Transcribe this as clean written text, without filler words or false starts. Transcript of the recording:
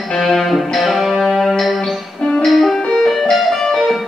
(no speech)